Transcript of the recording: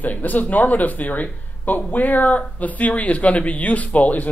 This is normative theory, but where the theory is going to be useful is